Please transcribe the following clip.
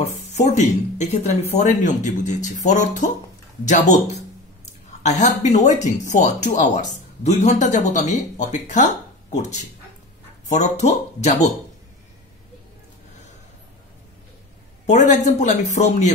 14, এক্ষেত্রে আমি ফরের নিয়মটি বুঝিয়েছি। ফর অর্থ যাবত। I have been waiting for 2 hours, 2 ঘন্টা যাবত আমি অপেক্ষা করছি। ফর অর্থ যাবত। পরের এক্সাম্পল আমি ফ্রম নিয়ে।